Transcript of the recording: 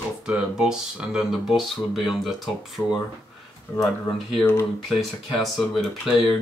Of the boss, and then the boss will be on the top floor. Right around here we will place a castle with a player.